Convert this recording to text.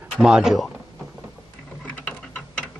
module.